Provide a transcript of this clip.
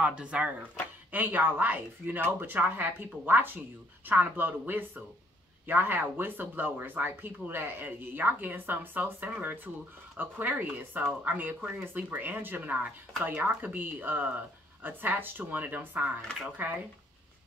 Deserve in y'all life, you know, but y'all have people watching you trying to blow the whistle. Y'all have whistleblowers, like people that y'all getting something so similar to Aquarius. So, I mean, Aquarius, Libra, and Gemini. So y'all could be attached to one of them signs, okay?